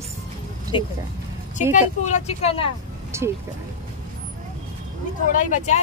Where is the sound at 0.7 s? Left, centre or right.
Centre.